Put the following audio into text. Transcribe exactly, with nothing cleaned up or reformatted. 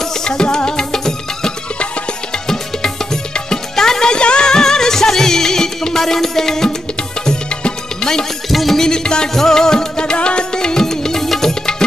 सजा। तन यार शरीक मरंदे मैं तू मिन्नतां ढोल करा दे।